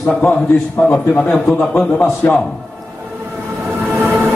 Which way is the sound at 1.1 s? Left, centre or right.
Centre.